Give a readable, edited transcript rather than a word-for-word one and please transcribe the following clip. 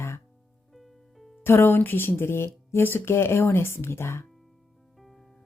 더러운 귀신들이 예수께 애원했습니다.